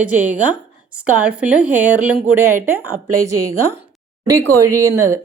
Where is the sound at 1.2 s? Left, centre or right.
Centre.